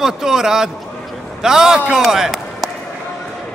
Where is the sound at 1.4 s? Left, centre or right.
Centre.